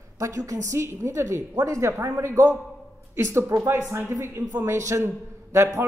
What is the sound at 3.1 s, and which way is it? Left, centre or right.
A man's voice, right.